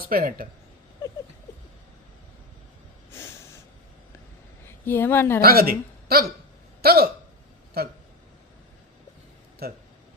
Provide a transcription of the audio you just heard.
పసిపోయినట్టు. ఏమన్నారు? తాగది, తాగు తాగు తాగు తాగు.